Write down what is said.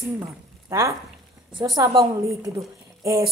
Cima, tá? Seu sabão líquido é